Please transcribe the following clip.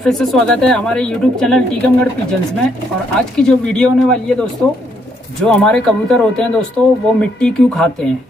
फिर से स्वागत है हमारे YouTube channel Tikamgarh pigeons में। और आज की जो वीडियो होने वाली है दोस्तों, जो हमारे कबूतर होते हैं दोस्तों, वो मिट्टी क्यों खाते हैं।